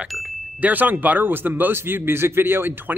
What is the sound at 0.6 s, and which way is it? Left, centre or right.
Speech, right.